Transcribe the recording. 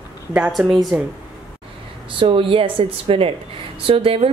That's amazing. So yes, it's Spinit. So there will